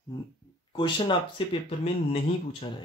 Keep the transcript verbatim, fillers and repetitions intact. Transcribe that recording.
Question आपसे paper में नहीं पूछा जाएगा।